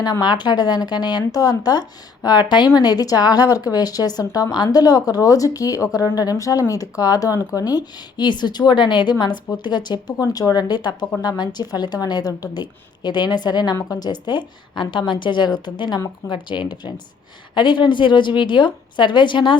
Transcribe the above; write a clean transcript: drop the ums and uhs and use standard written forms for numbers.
మాట్లాడేదానికైనా ఎంతో అంత టైం అనేది చాలా వరకు వేస్ట్ చేస్తుంటాం. అందులో ఒక రోజుకి ఒక 2 నిమిషాలు మీది కాదు అనుకొని ఈ స్విచ్ బోర్డ్ అనేది మనస్ఫూర్తిగా చెప్పుకొని చూడండి, తప్పకుండా మంచి ఫలితం అనేది ఉంటుంది. ఏదైనా సరే నమ్మకం చేస్తే అంతా మంచిగా జరుగుతుంది. నమ్మకంగా చేయండి ఫ్రెండ్స్. అది ఫ్రెండ్స్ ఈరోజు వీడియో. సర్వేజన.